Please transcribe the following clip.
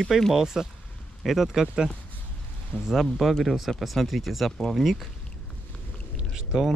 Поймался. Этот как-то забагрился. Посмотрите, за плавник. Что он